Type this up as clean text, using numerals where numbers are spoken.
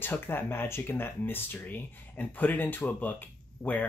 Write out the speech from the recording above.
Took that magic and that mystery and put it into a book where